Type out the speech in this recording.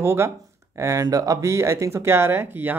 होगा। एंड अभी I think so क्या आ रहा है कि यहाँ।